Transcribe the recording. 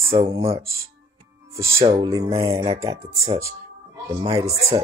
So much. For surely, man, I got the touch. The Midas touch.